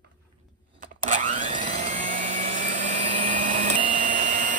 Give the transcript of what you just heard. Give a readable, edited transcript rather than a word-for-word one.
(no speech)